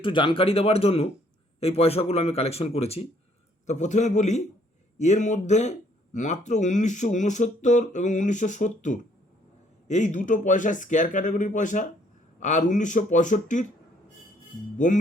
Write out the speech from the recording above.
একটু জানকারি দেওয়ার জন্য এই পয়সাগুলো আমি কালেকশন করেছি। তো প্রথমে বলি, এর মধ্যে মাত্র 1969 এবং 1970 এই দুটো পয়সা স্কোয়ার ক্যাটাগরির পয়সা, আর 1965-র।